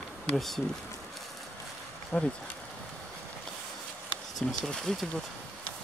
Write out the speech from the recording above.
России. Смотрите. Действительно, 43-й год.